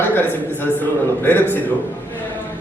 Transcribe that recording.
ಕಾರ್ಯಕಾರಿ ಸಮಿತಿ ಸದಸ್ಯರು ನನ್ನ ಪ್ರೇರೇಪಿಸಿದರು.